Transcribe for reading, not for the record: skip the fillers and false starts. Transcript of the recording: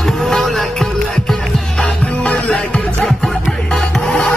Oh, like it, like it. I do it like it.